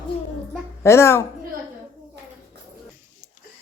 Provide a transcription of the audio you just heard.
এই নাও।